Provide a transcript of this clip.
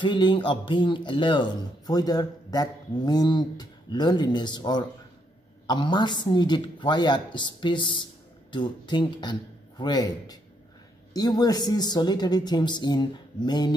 Feeling of being alone, whether that meant loneliness or a much needed quiet space to think and create. You will see solitary themes in many.